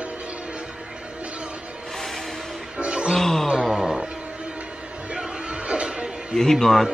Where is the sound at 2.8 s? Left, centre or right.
Right.